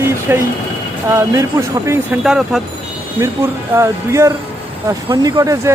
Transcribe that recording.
সেই Mirpur shopping centre, অর্থাৎ মিরপুর 2-এর সন্নিকটে যে।